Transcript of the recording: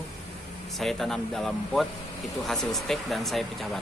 Saya tanam dalam pot, itu hasil stek dan saya pecah batang.